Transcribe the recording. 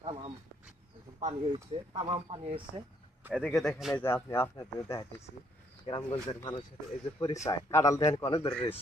তামাম একদম পানি হয়েছে, তামাম পানি হয়েছে। এদিকে দেখেন, এই যে আপনাদের দেখাইতেছি গ্রামগঞ্জের মানুষের এই যে পরিচয়। কাঁঠাল দেখেন অনেক ধরে রয়েছে।